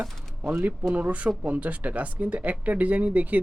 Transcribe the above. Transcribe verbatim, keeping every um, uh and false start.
Only পনেরোশো পঞ্চাশ টাকা। আজকে কিন্তু একটা ডিজাইনই দেখিয়ে।